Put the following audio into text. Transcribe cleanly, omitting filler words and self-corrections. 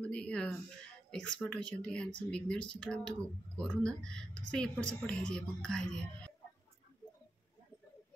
ମାନେ ଏକ୍ସପର୍ଟ ଅଛନ୍ତି ଆଣ୍ଡ ସମ୍ ବିଗିନର୍ସ, ଯେତେବେଳେ ଆମେ ତାକୁ କରୁନା ତ ସେ ଏପଟ ସେପଟ ହେଇଯାଏ, ବଙ୍କା ହେଇଯାଏ।